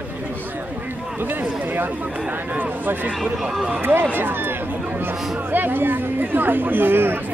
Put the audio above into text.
Look at this down. Like she put it like that. Yeah. Yeah.